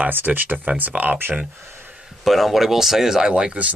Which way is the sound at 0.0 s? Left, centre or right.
Right.